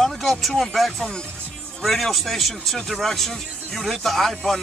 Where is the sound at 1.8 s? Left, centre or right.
Centre.